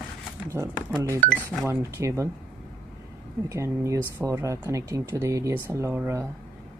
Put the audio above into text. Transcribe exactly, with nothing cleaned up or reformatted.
So only this one cable you can use for uh, connecting to the A D S L or uh,